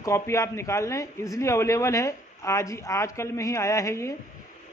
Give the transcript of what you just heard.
Copy आप निकाल लें, इजीली अवेलेबल है, आजकल में ही आया है ये।